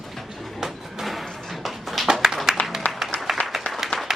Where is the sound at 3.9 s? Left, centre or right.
Centre.